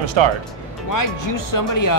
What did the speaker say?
Start. Why juice somebody up?